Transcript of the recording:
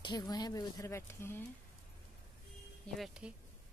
बैठे हुए हैं, वे उधर बैठे हैं, ये बैठे।